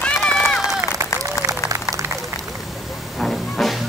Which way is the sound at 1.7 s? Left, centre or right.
Right.